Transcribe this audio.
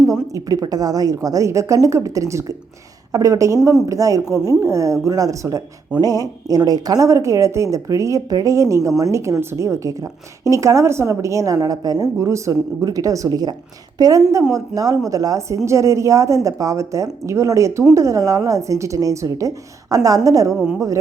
இன்பம் இப்படிப்பட்டதாக தான் இருக்கும். அதாவது இவ கண்ணுக்கு அப்படி தெரிஞ்சிருக்கு, அப்படிப்பட்ட இன்பம் இப்படி தான் இருக்கும் அப்படின்னு குருநாதர் சொல்கிறார். உடனே என்னுடைய கணவருக்கு இழைத்த இந்த பெரிய பிழையை நீங்கள் மன்னிக்கணும்னு சொல்லி இவ கேட்குறான். இனி கணவர் சொன்னபடியே நான் நடப்பேன்னு குருக்கிட்ட அவ சொல்லிக்கிறான். பிறந்த நாள் முதலாக செஞ்சறியாத இந்த பாவத்தை இவனுடைய தூண்டுதலால் நான் செஞ்சுட்டேனேன்னு சொல்லிட்டு அந்த அந்தணரும் ரொம்ப